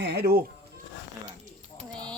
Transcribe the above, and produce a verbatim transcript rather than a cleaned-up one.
ให้ดู นี่